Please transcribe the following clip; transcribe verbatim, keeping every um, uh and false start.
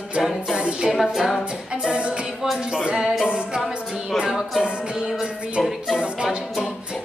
Down inside to shame I found. And I believe what you said and you promised me. Now I constantly look for you to keep on watching me.